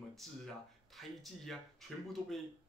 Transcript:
痣啊、胎记啊，全部都被。